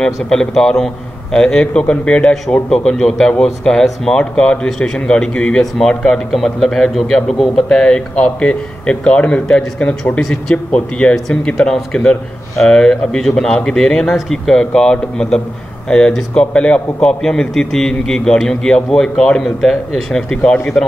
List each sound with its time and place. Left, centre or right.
0.0 s a man's voice: centre
2.7 s a man's voice: centre